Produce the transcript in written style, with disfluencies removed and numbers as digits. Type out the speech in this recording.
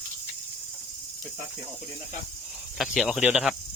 ไปตัดเสียงออกคนเดียวนะครับ ตัดเสียงเอาคนเดียวนะครับ